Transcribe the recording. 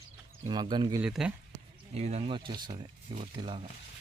ఈ మగ్గని గిల్లితే ఈ విధంగా వచ్చేస్తుంది ఈ ఒత్తిలాగా.